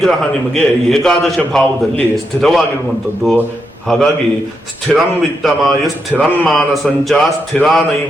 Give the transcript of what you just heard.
ಗ್ರಹ ನಿಮಗೆ ಏಕಾದಶ ಭಾವದಲ್ಲಿ ಸ್ಥಿರವಾಗಿರುವಂಥದ್ದು. ಹಾಗಾಗಿ ಸ್ಥಿರಂ ವಿತ್ತಮಾಯು ಸ್ಥಿರಂ ಮಾನಸಂಚ ಸ್ಥಿರಾನೈವ.